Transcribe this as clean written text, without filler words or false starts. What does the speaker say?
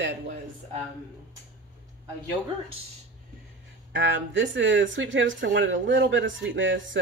That was a yogurt. This is sweet potatoes because I wanted a little bit of sweetness.